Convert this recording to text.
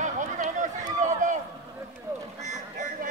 거기 남학생 일로 와봐.